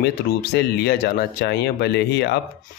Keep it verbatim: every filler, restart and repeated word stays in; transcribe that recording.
नियमित रूप से लिया जाना चाहिए, भले ही आप।